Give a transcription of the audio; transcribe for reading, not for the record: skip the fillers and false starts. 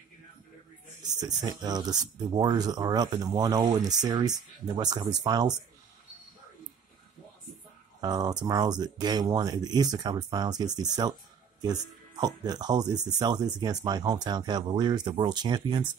The Warriors are up in the 1-0 in the series in the Western Conference Finals. Tomorrow's game 1 in the Eastern Conference Finals against the host is the Celtics against my hometown Cavaliers, the world champions.